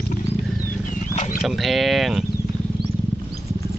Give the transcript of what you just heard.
กำแพง